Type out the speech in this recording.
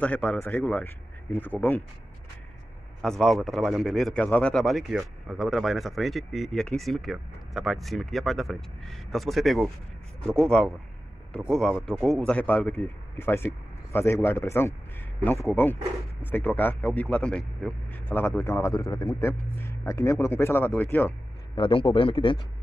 Repara essa regulagem e não ficou bom, as válvulas tá trabalhando beleza, porque as válvulas trabalham aqui, ó. As válvulas trabalham nessa frente e aqui em cima aqui, ó. Essa parte de cima aqui e a parte da frente. Então se você pegou, trocou válvula, trocou válvula, trocou os arreparos aqui, que faz fazer regulagem da pressão, e não ficou bom, você tem que trocar, é o bico lá também, entendeu? Essa lavadora aqui é uma lavadora que já tem muito tempo. Aqui mesmo, quando eu comprei essa lavadora aqui, ó, ela deu um problema aqui dentro.